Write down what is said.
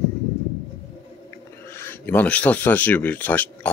今の人差し指さし、